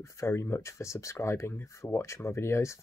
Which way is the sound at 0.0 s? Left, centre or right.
Left.